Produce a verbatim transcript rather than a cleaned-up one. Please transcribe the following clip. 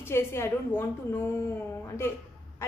చేసి I don't want to know అంటే.